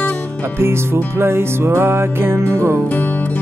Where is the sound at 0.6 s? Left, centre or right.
Right.